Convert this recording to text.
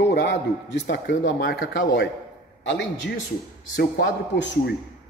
Dourado, destacando a marca Caloi. Além disso, seu quadro possui